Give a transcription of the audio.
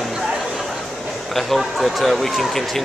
I hope that we can continue.